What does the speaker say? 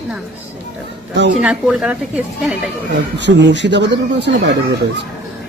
না, সেটা বলতে পারছি না, কলকাতা থেকে এসেছিলেন এটাই বলতে। শুধু মুর্শিদাবাদেরও রয়েছে না বাইরেরও রয়েছে?